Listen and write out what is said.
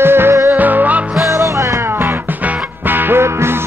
I settle down. Where peace.